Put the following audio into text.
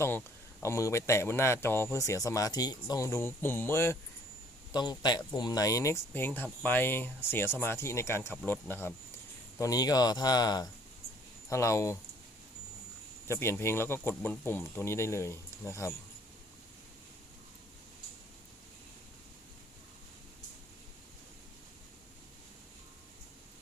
ต้องเอามือไปแตะบนหน้าจอเพื่อเสียสมาธิต้องดูปุ่มเมื่อ ต้องแตะปุ่มไหน next เพลงถัดไปเสียสมาธิในการขับรถนะครับ ตัวนี้ก็ถ้าเรา จะเปลี่ยนเพลงแล้วก็กดบนปุ่มตัวนี้ได้เลยนะครับ